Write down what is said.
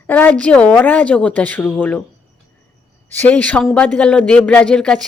রাজ্যে অরাজকতা শুরু হলো। সেই সংবাদ গেল দেবরাজের কাছে।